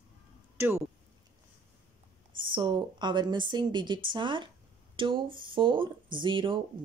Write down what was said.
2. So our missing digits are 2, 4, 0,